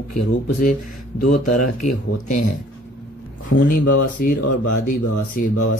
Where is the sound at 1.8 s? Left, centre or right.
Left.